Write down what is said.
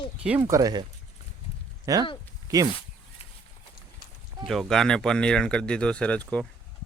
કેમ કરે છે? હે, કેમ? જો ગાને પણ નિરણ કરી દીધો છે રજકો.